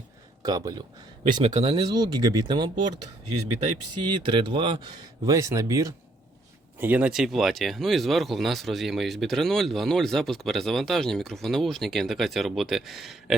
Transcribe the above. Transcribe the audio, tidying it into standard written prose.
кабелю. Восьмиканальний звук, гігабітний порт, USB Type-C, 3.2, весь набір є на цій платі. Ну і зверху в нас роз'єми USB 3.0, 2.0, запуск, перезавантаження, мікрофон, навушники, індикація роботи.